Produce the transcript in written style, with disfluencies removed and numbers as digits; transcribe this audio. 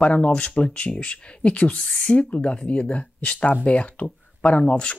para novos plantios e que o ciclo da vida está aberto para novos